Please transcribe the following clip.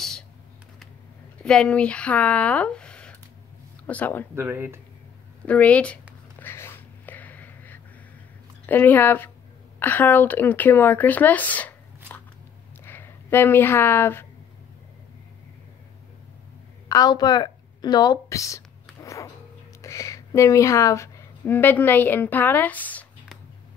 Then we have, what's that one? The Raid. The Raid. Then we have Harold and Kumar Christmas. Then we have Albert Nobbs. Then we have Midnight in Paris.